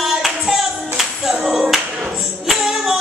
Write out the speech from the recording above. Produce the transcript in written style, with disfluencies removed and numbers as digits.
Bible tells me so. Live.